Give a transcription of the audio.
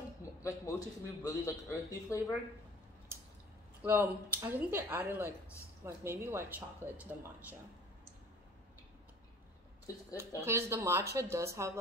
Like mochi can be really like earthy flavored. Well, I think they added like maybe white chocolate to the matcha. It's good though. Because the matcha does have